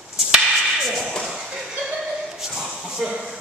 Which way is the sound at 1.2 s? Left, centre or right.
Centre.